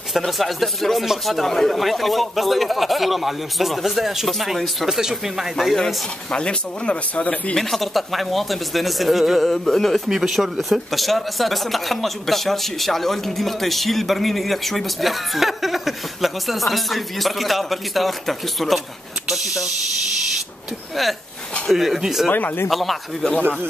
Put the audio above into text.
استنى بس عايز بس أشوف هذا معي تليفون بس دقيقة. صورة معلم، صورة. بس دقيقة أشوف معي، بس أشوف مين معي دقيقة بس. معلم صورنا بس هذا في مين حضرتك؟ معي مواطن بس بده ينزل فيديو. أنا اسمي بشار الأسد. بشار أسد بس حمى شو بدك؟ بشار شيء على قولة نديم قطيش، شيل البرميل من إيدك شوي بس بدي اخذ صورة. لك بس استنى بس بركي تاب، بركي تاب أختك، يستر أختك، بركي تاب. باي معلم. الله معك حبيبي، الله معك.